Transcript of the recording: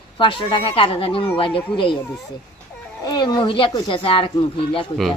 500 টাকা কারো জানি মোবাইলে ফুরাইয়া দিছে। এই মহিলা কইতাছে, আর এক মহিলা কইতাছে।